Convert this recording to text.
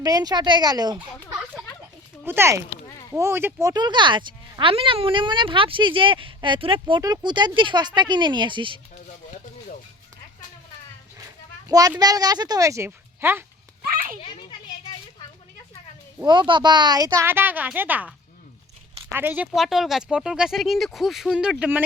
Brain short হয়ে গেল। কোথায়? ও ওই যে পটল গাছ। আমি না মনে মনে ভাবছি যে তোরা পটল কোথার দিয়ে সস্তা কিনে নিয়ে আসিস। কদবেল গাছে তো হয়েছে। হ্যাঁ, ও বাবা, এ তো আদা গাছ এটা। আর এই যে পটল গাছ, পটল গাছের কিন্তু খুব সুন্দর মানে।